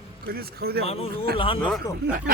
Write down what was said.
कधीच खाऊ द्या. माणूस लहान नसतो.